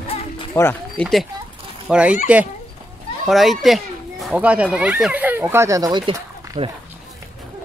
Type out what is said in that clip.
ほら、行って。ほら、行って。ほら、行って。お母ちゃんとこ行って。お母ちゃんとこ行って。ほら。